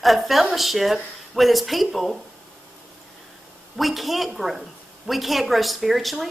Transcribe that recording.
of fellowship with his people, we can't grow. We can't grow spiritually.